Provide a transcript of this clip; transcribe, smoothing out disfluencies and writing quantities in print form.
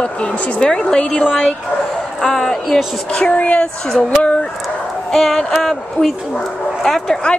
Looking. She's very ladylike. You know, she's curious, she's alert, and after I